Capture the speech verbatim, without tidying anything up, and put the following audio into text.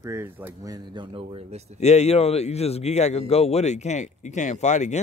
Like wind and don't know where it listed. Yeah, you don't. You just you gotta go with it. You can't you can't fight against.